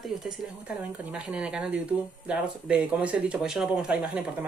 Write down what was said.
Y ustedes si les gusta lo ven con imagen en el canal de YouTube, de como dice el dicho, porque yo no puedo mostrar imágenes por tema.